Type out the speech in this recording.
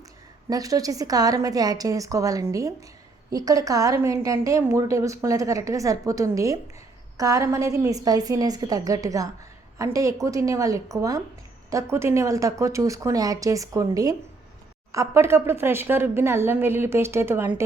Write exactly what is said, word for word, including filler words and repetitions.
Next వచ్చేసి కారం అయితే యాడ్ చేసేసుకోవాలండి. ఇక్కడ కారం ఏంటంటే మూడు టేబుల్ స్పూన్లు అయితే కరెక్ట్గా సరిపోతుంది. కారం అనేది మీ స్పైసీనెస్కి తగ్గట్టుగా, అంటే ఎక్కువ తినే వాళ్ళు ఎక్కువ, తక్కువ తినే వాళ్ళు తక్కువ చూసుకొని యాడ్ చేసుకోండి. అప్పటికప్పుడు ఫ్రెష్గా రుబ్బిన అల్లం వెల్లుల్లి పేస్ట్ అయితే వన్.